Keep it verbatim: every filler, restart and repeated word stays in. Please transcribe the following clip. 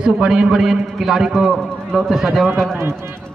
बढ़ियन बढ़ियन खिलाड़ी को लोते सजावा करने।